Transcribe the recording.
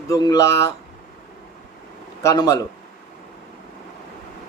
దుంగ్లా కనుమలు.